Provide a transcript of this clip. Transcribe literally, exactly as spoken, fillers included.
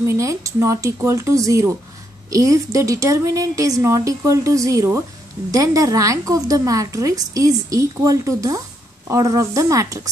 Determinant not equal to zero. If the determinant is not equal to zero, then the rank of the matrix is equal to the order of the matrix.